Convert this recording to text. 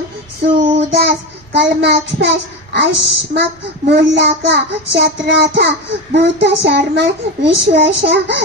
સુદાસ, કલ્માક્ષ, અશ્મક, મુલ્લક, શતરથ, Buddha Sharman, વિશ્વશ.